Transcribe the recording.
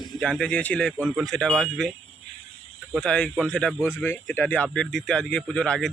জানতে চেয়েছিলে কোন কোন সেট আসবে, কোথায় কোন সেট বসবে, সেটা দিয়ে আপডেট দিতে আজকে পুজোর আগের।